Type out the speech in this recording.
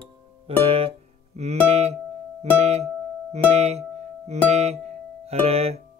Ρε, μι, μι, μι, μι, ρε.